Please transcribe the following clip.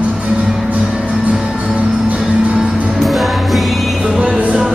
Backbeat, the word is on.